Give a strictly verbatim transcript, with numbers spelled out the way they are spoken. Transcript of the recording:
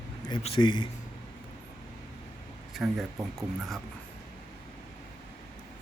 FC ช่างใหญ่ปองกลุ่มนะครับ